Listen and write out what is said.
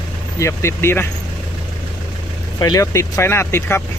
เหยียบติดดีนะ ไฟเลี้ยวติดไฟหน้าติดครับ